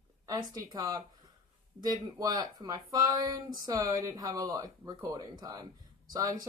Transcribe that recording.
SD card didn't work for my phone, so I didn't have a lot of recording time. So I'm